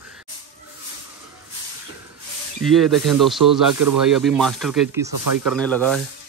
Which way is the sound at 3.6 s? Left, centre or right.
Right.